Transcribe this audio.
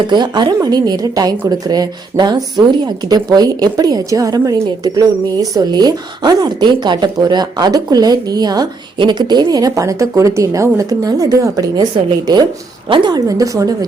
அரை மணி நேரம் டைம் கொடுக்குறேன். நான் சூர்யா கிட்ட போய் எப்படியாச்சும் அரை மணி நேரத்துக்குள்ள உண்மையை சொல்லி ஆதாரத்தையும் காட்ட போறேன். அதுக்குள்ள நீயா எனக்கு தேவையான பணத்தை கொடுத்தீன்னா உனக்கு நல்லது அப்படின்னு சொல்லிட்டு அந்த ஆள் வந்து போனை.